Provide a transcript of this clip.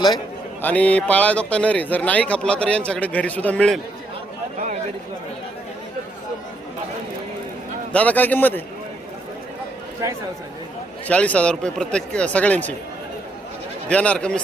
आणि पाळा जोगता नर आहे. जर नाही खपला तर यांच्याकडे घरी सुद्धा मिळेल. दादा, काय किंमत आहे? 40,000 रुपये प्रत्येक सगळ्यांची. देणार कमी.